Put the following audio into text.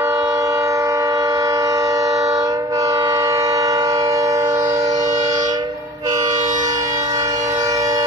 (no speech)